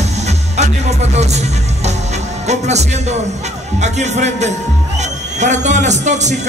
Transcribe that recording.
Ánimo para todos. Complaciendo aquí enfrente. Para todas las tóxicas.